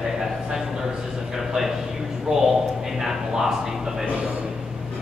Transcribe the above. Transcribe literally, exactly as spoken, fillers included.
That central nervous system is gonna play a huge role in that velocity of H R V.